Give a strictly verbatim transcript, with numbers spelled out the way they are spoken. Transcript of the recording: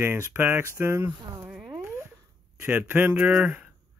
James Paxton. All right. Chad Pinder.